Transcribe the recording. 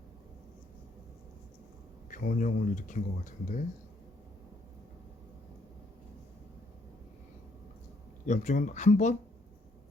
변형을 일으킨 것 같은데, 염증은 한 번?